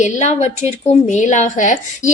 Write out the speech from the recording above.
எல்லாவற்றிற்கும் மேலாக.